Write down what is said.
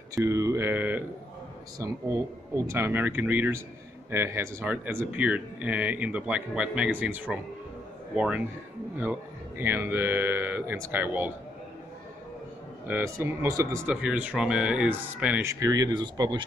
To some old-time American readers, has his art has appeared in the black and white magazines from Warren and Skywald. So most of the stuff here is from his Spanish period. This was published